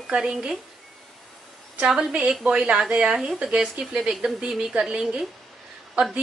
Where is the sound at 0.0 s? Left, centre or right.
Right.